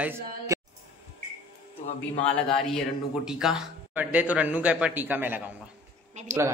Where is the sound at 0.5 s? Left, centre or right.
Centre.